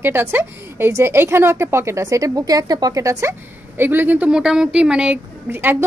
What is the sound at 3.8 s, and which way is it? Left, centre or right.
Speech, right.